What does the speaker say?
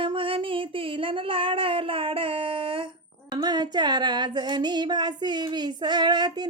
म्हणी तिलन लाड लाड. आमच्या राजनी भासी विसळती.